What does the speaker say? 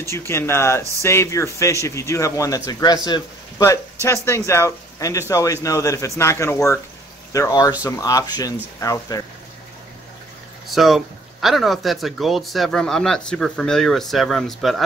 You can save your fish if you do have one that's aggressive, but test things out and just always know that if it's not going to work, there are some options out there. So I don't know if that's a gold Severum. I'm not super familiar with Severums, but I